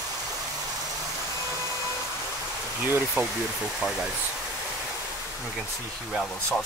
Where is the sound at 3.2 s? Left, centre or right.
Right.